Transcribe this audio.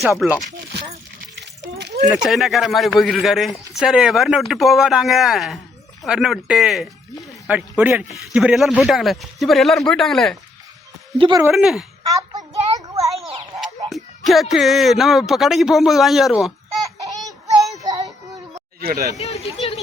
சாப்பிடலாம். என்ன சைனாக்கார மாதிரி போய்கிட்டு இருக்காரு. சரி, வருணை விட்டு போவா. நாங்கள் வருணை விட்டு அடி ஓடி அடி. இவர் எல்லாரும் போயிட்டாங்களே, இவர் எல்லாரும் போயிட்டாங்களே. இங்கே பாரு வருணு. கேக்கு நம்ம இப்போ கடைக்கு போகும்போது வாங்கியாருவோம்.